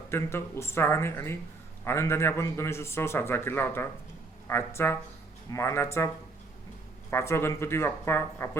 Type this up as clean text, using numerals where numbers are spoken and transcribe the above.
अत्यंत उत्साहाने आणि आनंदाने आपण गणेशोत्सव साजरा केला होता. आजचा मानाचा पाचवा गणपती बाप्पा आपण.